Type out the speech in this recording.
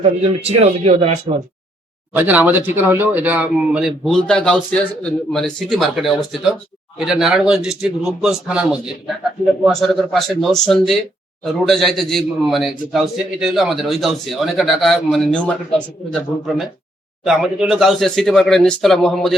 তাদের জন্য ঠিকানা হচ্ছে কিভাবে তারা আসতে পারবে? ভাইজান, আমাদের ঠিকানা হলো এটা মানে ভুলতা গাউসিয়া মানে সিটি মার্কেটে অবস্থিত। এটা নারায়ণগঞ্জ ডিস্ট্রিক্ট রূপগঞ্জ থানার মধ্যে, ঢাকা সিলেট মহাসড়কের পাশে নরসিংদী রোডে যাইতে যে মানে গাউসিয়া, এটা হলো আমাদের ওই গাউসিয়া। অনেকে ঢাকা মানে নিউ মার্কেট গাউসিয়া করে যায় ভুলক্রমে। তো আমাদের হলো গাউসিয়া সিটি মার্কেটের নিচতলা মোহাম্মদ।